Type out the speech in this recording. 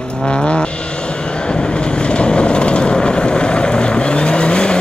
(no speech)